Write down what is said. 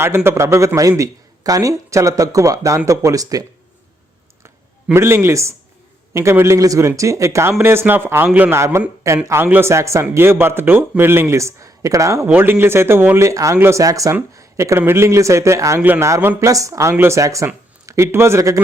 లాటిన్తో ప్రభావితం అయింది, కానీ చాలా తక్కువ దాంతో పోలిస్తే. మిడిల్ ఇంగ్లీష్, ఇంకా మిడిల్ ఇంగ్లీష్ గురించి, a combination of Anglo Norman and Anglo Saxon gave birth to Middle English. ఇక్కడ ఓల్డ్ ఇంగ్లీష్ అయితే ఓన్లీ ఆంగ్లో సాక్సన్, ఇక్కడ మిడిల్ ఇంగ్లీష్ అయితే Anglo Norman plus Anglo Saxon. It was